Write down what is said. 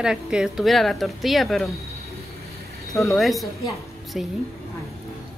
Era que estuviera la tortilla, pero solo eso. Sí.